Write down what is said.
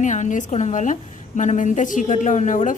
On చేసుకోవడం వల్ల మనం ఎంత చీకట్లో ఉన్నా కూడా.